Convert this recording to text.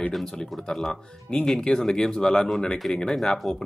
ஹைடுன்னு சொல்லி கொடுத்துடலாம். நீங்கள் இன்கேஸ் அந்த கேம்ஸ் விளாடணும்னு நினைக்கிறீங்கன்னா இந்த ஆப் ஓப்பன்.